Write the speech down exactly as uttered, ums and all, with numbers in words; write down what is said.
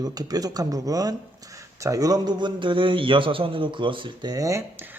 이렇게 뾰족한 부분. 자, 이런 부분들을 이어서 선으로 그었을 때.